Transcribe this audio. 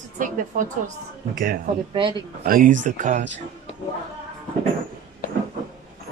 To take the photos Okay. for the bedding. I use the card. Yeah.